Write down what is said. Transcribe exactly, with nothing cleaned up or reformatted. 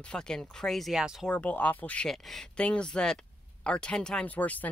Fucking crazy ass, horrible, awful shit. Things that are ten times worse than